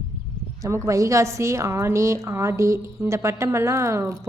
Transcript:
நமக்கு வைகாசி, ஆனி, ஆடி இந்த பட்டமெல்லாம்.